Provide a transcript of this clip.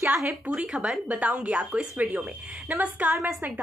क्या है पूरी खबर बताऊंगी आपको इस वीडियो में। नमस्कार, मैं स्निग्धा।